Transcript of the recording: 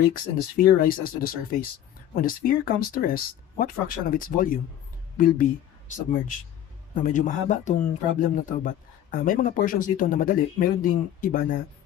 Breaks and the sphere rises to the surface. When the sphere comes to rest, what fraction of its volume will be submerged? Now, medyo mahaba tong problem na to, but may mga portions dito na madali, meron ding iba na.